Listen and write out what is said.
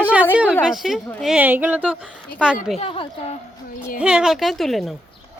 আছে ওই পাশে। হ্যাঁ, এগুলো তো পাকবে। হ্যাঁ, হালকা তুলে নাও।